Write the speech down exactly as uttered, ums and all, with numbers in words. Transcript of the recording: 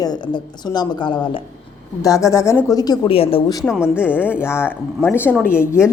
அந்த சுண்ணாம்பு காலவாயில். தக தகன்னு கொதிக்கக்கூடிய அந்த உஷ்ணம் வந்து யா மனுஷனுடைய.